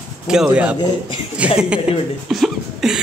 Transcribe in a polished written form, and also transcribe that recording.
क्या हो गया आपको?